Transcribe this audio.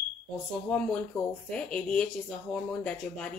On son hormone ke ou fè, ADH is a hormone that your body